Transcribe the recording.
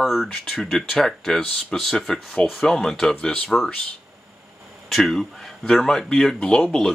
Hard to detect as specific fulfillment of this verse. 2. There might be a global